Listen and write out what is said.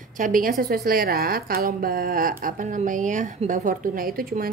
Cabenya sesuai selera. Kalau Mbak Fortuna itu cuma